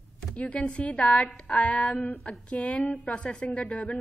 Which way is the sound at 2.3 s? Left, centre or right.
Left.